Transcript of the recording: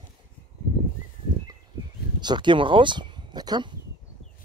So, gehen wir raus. Na komm.